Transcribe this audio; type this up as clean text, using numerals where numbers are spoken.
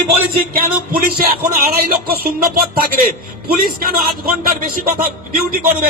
বলেছি কেন পুলিশে এখন 2.5 লক্ষ শূন্য পদ থাকবে, পুলিশ কেন 8 ঘন্টার বেশি কথা ডিউটি করবে?